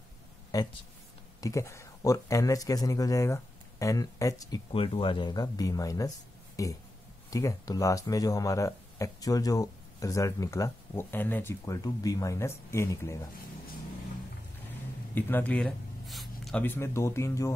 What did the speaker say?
H, ठीक है। और NH कैसे निकल जाएगा, NH equal to आ जाएगा B minus A, ठीक है। तो लास्ट में जो हमारा एक्चुअल जो रिजल्ट निकला वो NH equal to B minus A निकलेगा। इतना क्लियर है। अब इसमें दो तीन जो